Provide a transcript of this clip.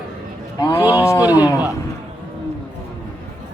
40 করে দিন বা।